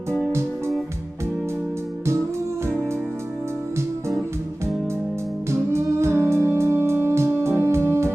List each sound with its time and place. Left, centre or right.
5.5 s music: right